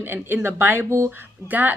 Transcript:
And in the Bible, God